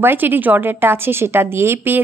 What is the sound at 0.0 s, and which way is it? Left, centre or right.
A woman's voice, right.